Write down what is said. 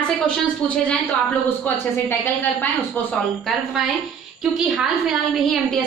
से क्वेश्चंस पूछे जाएं तो आप लोग उसको अच्छे से टैकल कर पाएं, उसको सॉल्व कर पाएं, क्योंकि हाल फिलहाल में ही MTS।